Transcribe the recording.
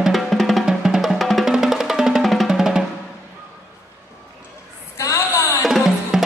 Skyline Middle School.